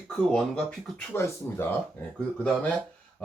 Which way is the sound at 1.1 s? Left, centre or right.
Left.